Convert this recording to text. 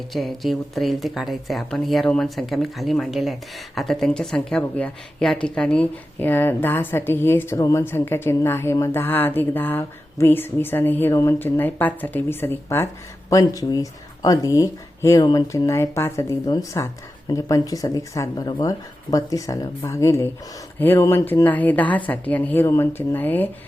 आहे. जे उत्तर येईल ते काढायचं आहे आपण. ह्या रोमन संख्या मी खाली मांडलेल्या आहेत. आता त्यांच्या संख्या बघूया. या ठिकाणी 10साठी हे रोमन संख्या चिन्ह आहे. मग 10 अधिक 10 20, 20 आणि हे रोमन चिन्ह आहे 5साठी, 20 अधिक 5 25, अधिक हे रोमन चिन्ह आहे 5 अधिक 2 7, म्हणजे 25 अधिक 7 बरोबर 32 आलं. भागिले हे रोमन चिन्ह आहे 10साठी आणि हे रोमन चिन्ह आहे.